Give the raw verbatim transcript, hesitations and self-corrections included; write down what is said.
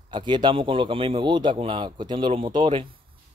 Aquí estamos con lo que a mí me gusta, con la cuestión de los motores.